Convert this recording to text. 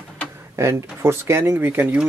And for scanning we can use